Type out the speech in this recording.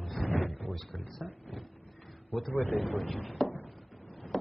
Ось кольца. Вот в этой точке.